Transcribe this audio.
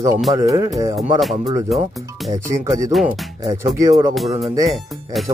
엄마를 엄마라고 안 부르죠. 지금까지도 저기요라고 부르는데.